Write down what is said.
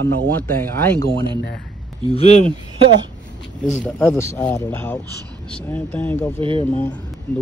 I know one thing, I ain't going in there. You feel me? This is the other side of the house. Same thing over here, man.